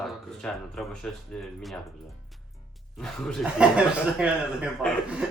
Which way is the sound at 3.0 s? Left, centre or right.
Centre.